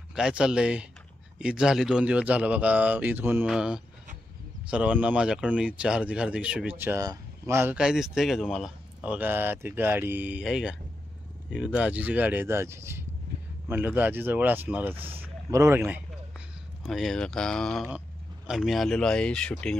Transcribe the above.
काय चाललंय? ईद झाली, 2 दिवस झालं बघा ईद होऊन. सर्वांना माझ्याकडून ईदच्या हार्दिक हार्दिक शुभेच्छा. मागं काय दिसतंय का तुम्हाला? बघा, ती गाडी आहे का? ही दाजीची गाडी आहे, दाजीची. म्हणलं दाजी जवळ असणारच, बरोबर आहे की नाही? म्हणजे बघा, आम्ही आलेलो आहे शूटिंग.